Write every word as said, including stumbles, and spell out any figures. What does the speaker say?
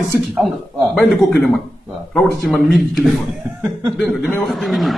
Sikki. Xam nga, waaw. Bàyyi di ko kili mag. Waaw. Rawati ci man mii di kilifa. Dégg nga li may waxati ngi nii.